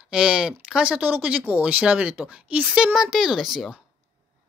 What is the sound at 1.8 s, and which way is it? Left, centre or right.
Speech, centre.